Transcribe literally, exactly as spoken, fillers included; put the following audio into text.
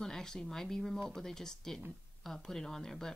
One actually might be remote, but they just didn't uh, put it on there. But